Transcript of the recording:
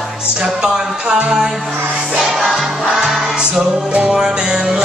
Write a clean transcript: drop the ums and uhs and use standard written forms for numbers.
Step on pie. So warm and